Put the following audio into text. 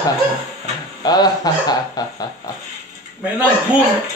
Olha lá. Mas não come.